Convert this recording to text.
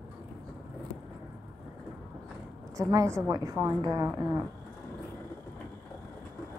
It's amazing what you find out, isn't it?